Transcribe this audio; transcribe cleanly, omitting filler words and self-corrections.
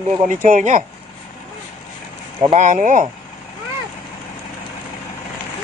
Đưa con đi chơi nhá. Cả ba nữa.